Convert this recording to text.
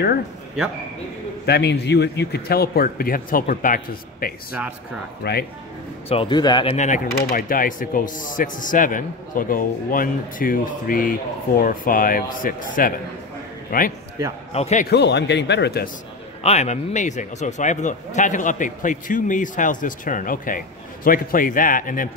Yep. That means you could teleport, but you have to teleport back to space. That's correct. Right? So I'll do that, and then I can roll my dice. It goes 6 to 7. So I'll go 1, 2, 3, 4, 5, 6, 7. Right? Yeah. Okay, cool. I'm getting better at this. I'm amazing. So I have a tactical update. Play 2 maze tiles this turn. Okay. So I could play that and then